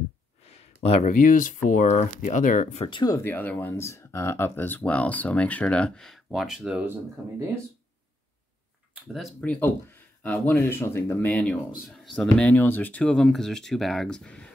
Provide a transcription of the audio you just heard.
We'll have reviews for two of the other ones up as well. So make sure to watch those in the coming days. But that's pretty... Oh, one additional thing, the manuals. So the manuals, there's two of them because there's two bags.